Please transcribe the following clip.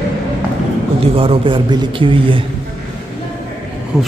दीवारों पे अरबी लिखी हुई है। खूब।